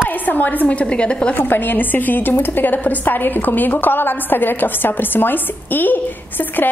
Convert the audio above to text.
É isso, amores. Muito obrigada pela companhia nesse vídeo. Muito obrigada por estarem aqui comigo. Cola lá no Instagram, que é Oficial Pri Simões, e se inscreve.